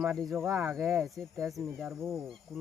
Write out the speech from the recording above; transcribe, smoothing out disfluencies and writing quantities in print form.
Madi joga age se test meter bo.